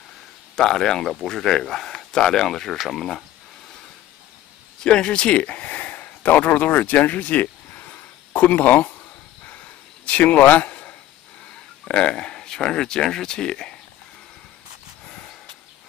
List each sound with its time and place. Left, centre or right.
0.6 s a man's voice: centre
4.7 s speech: left
10.0 s a man's voice: left
10.7 s a sound: left
11.9 s speech: left